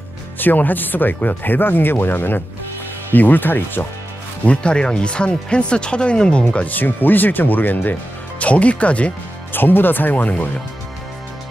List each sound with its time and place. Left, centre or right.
0.4 s speech: left
4.5 s speech: left
6.5 s speech: left
8.4 s speech: left
9.5 s speech: left